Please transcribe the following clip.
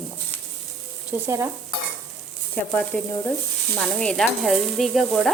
చూసారా చపాతీ నూడిల్స్ మనం ఇలా హెల్తీగా కూడా.